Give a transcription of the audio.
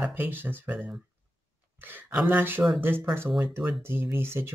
Of patience for them. I'm not sure if this person went through a DV situation.